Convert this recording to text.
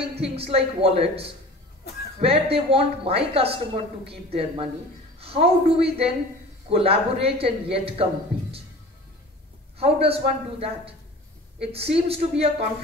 Things like wallets, where they want my customer to keep their money, how do we then collaborate and yet compete? How does one do that? It seems to be a conflict.